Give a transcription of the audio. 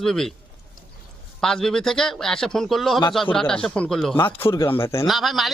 বিবি, 5 বিবি থেকে এসে ফোন করলেও হবে, জয়পুরহাট এসে ফোন করলেও হবে। মাতখুর গ্রাম ভাই, তাই না? না ভাই, মালিক।